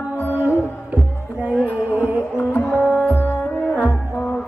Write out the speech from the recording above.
พระเอกมา ทอง